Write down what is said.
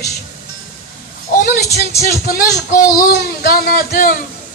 Onun üçün çırpınır qolum, qanadım.